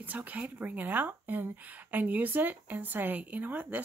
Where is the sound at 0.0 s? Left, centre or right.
Right.